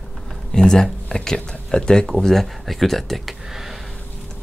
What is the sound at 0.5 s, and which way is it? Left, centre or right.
Speech, centre.